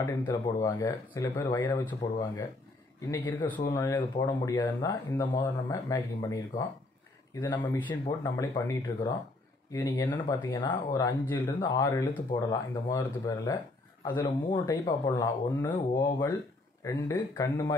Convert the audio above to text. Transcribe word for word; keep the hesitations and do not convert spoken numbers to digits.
பிளாட்டினத்தில் போடுவாங்க, சில பேர் வைரம் வச்சு போடுவாங்க. இன்றைக்கி இருக்கிற சூழ்நிலையில் அது போட முடியாதுன்னு தான் இந்த மோதிரம் நம்ம மேக்கிங் பண்ணியிருக்கோம். இது நம்ம மிஷின் போட்டு நம்மளே பண்ணிகிட்ருக்குறோம். இது நீங்கள் என்னென்னு பார்த்தீங்கன்னா ஒரு அஞ்சுலேருந்து ஆறு எழுத்து போடலாம் இந்த மோதிரத்து பேரில். அதில் மூணு டைப்பாக போடலாம். ஒன்று ஓவல், ரெண்டு கண்ணு மாதிரி.